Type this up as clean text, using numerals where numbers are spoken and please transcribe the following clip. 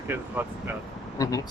З 25. Угу.